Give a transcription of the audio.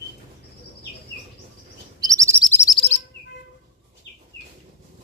(no speech)